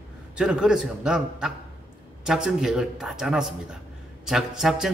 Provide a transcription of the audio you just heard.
저는 그래서 생각합니다. 난 딱 작전 계획을 다 짜놨습니다. 작전.